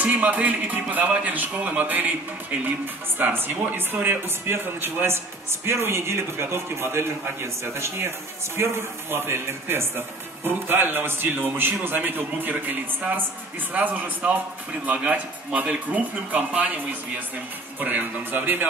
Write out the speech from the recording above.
Модель и преподаватель школы моделей Elite Stars. Его история успеха началась с первой недели подготовки в модельном агентстве, а точнее с первых модельных тестов. Брутального стильного мужчину заметил букер Elite Stars и сразу же стал предлагать модель крупным компаниям и известным брендам. За время